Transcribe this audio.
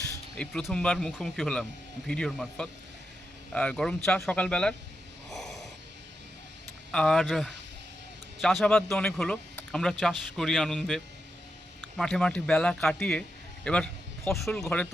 এই প্রথমবার মুখোমুখি হলাম ভিডিওর মারফত। আর গরম চা সকালবেলার। আর চাষাবাদ তো অনেক হলো, আমরা চাষ করি আনন্দে, মাঠে মাঠে বেলা কাটিয়ে এবার ফসল ঘরে।